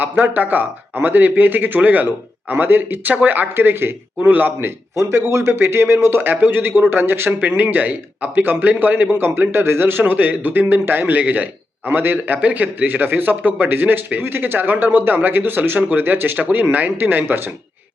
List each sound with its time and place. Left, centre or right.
0.0 s a man's voice: right
4.9 s a man's voice: right
9.2 s a man's voice: right